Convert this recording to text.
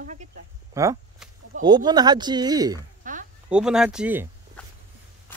하겠다. 어? 5분 하지. 어? 5분 하지.